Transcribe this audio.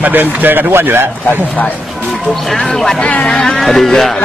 มาเดินเจอกันทุกวันอยู่แล้ว ใช่ใช่ สวัสดีจ้า สวัสดีจ้า